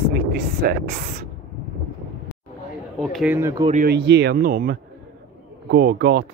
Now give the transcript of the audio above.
96. Okej, nu går jag igenom gågatan.